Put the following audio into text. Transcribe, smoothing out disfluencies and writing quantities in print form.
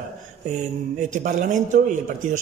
En este Parlamento y el Partido.